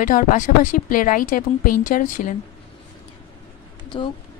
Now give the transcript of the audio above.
হওয়ার পাশাপাশি play right এবং পেইন্টারও ছিলেন। তো।